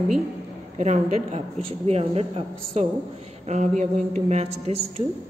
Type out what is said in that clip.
Be rounded up. It should be rounded up. So we are going to match this to